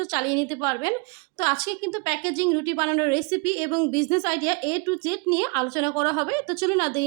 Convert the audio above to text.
চালিয়ে নিতে পারবেন। তো আজকে কিন্তু প্যাকেজিং, রুটি বানানোর রেসিপি এবং business idea A to Z নিয়ে আলোচনা করা হবে। তো চলুন আর দেরি।